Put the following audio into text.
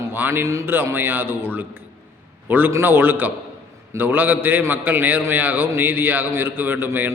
வானின்று அமையாது ஒழுக்கு. ஒழுக்குனா ஒழுக்கம். இந்த உலகத்திலே மக்கள் நேர்மையாகவும் நீதியாகவும் இருக்க வேண்டும்.